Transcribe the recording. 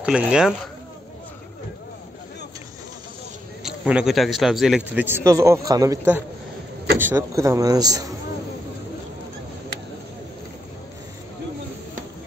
Qilingan. Mana ko'targichlarimiz elektrik, orqani bitta tekshirib ko'ramiz.